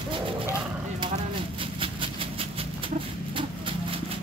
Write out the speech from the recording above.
Nih makanan nih.